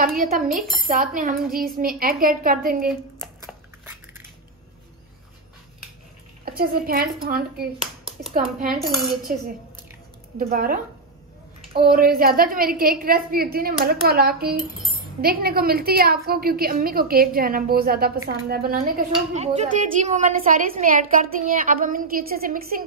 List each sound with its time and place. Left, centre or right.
0.0 s a woman's voice: right
0.5 s speech: centre
1.5 s a woman's voice: right
3.8 s biting: centre
6.4 s a woman's voice: right
8.8 s speech: centre
10.5 s a woman's voice: right